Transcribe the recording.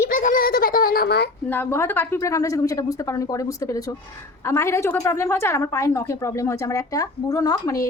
পিঁপড়া কামড়ালে তো ব্যথা হয় না আমার। না, হয়তো কাঠপিঁপড়ে কামড়েছে, তুমি সেটা বুঝতে পারোনি, পরে বুঝতে পেরেছো। আর মাহিরাই চোখে প্রবলেম হয়েছে, আর আমার পায়ের নখে প্রবলেম হয়েছে। আমার একটা বুড়ো নখ, মানে।